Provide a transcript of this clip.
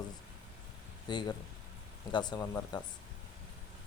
হয়ে গেল গাছে বাঁধার কাজ।